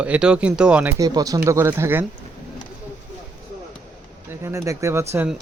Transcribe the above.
এটাও কিন্তু অনেকেই পছন্দ করে থাকেন। এখানে দেখতে পাচ্ছেন।